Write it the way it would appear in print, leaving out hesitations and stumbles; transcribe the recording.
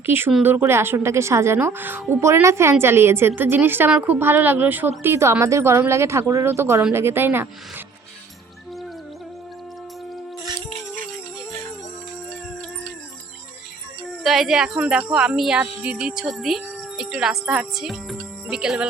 কি সুন্দর করে আসনটাকে সাজানো, উপরে না ফ্যান চালিয়েছে। তো জিনিসটা আমার খুব ভালো লাগলো। সত্যিই তো আমাদের গরম লাগে, ঠাকুরেরও তো গরম লাগে, তাই না? তো এই যে এখন দেখো আমি আর দিদি ছদ্দি একটু রাস্তা হাঁটছি বিকেলবেলা।